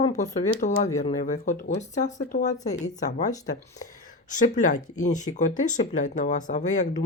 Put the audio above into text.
Вам посоветувала вірний выход. Ось ця ситуація і ця, бачите, шиплять інші коти, шиплять на вас, а ви як думаєте,